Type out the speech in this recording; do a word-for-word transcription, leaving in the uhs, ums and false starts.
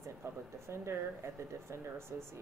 Public Defender at the Defender Association.